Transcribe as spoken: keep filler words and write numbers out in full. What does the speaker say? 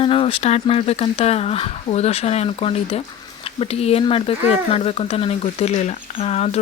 ನಾನು ಸ್ಟಾರ್ಟ್ ಮಾಡಬೇಕಂತ ಹೋದ ವರ್ಷನೇ ಅಂದ್ಕೊಂಡಿದ್ದೆ. ಬಟ್ ಏನು ಮಾಡಬೇಕು, ಎತ್ತ ಮಾಡಬೇಕು ಅಂತ ನನಗೆ ಗೊತ್ತಿರಲಿಲ್ಲ. ಆದರೂ.